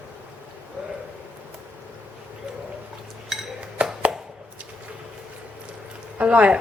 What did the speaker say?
อร่อย